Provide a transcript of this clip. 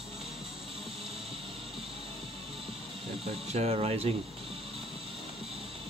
Temperature rising.